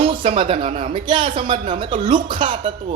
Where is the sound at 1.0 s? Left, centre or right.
Centre.